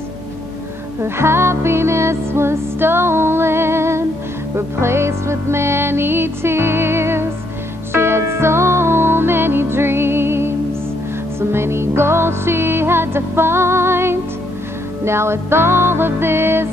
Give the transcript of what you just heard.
Her happiness was stolen, replaced with many tears. She had so many dreams, so many goals she had to find. Now with all of this